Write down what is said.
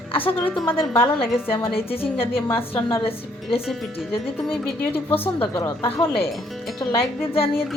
আশা করি তোমাদের ভালো লেগেছে আমার এই চিচিঙ্গা দিয়ে মাছ রান্নার রেসিপিটি। যদি তুমি ভিডিওটি পছন্দ করো তাহলে একটা লাইক দিয়ে জানিয়ে।